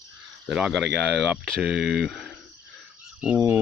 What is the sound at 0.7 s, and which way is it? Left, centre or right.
Speech, centre.